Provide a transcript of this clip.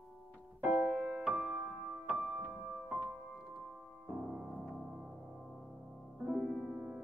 (no speech)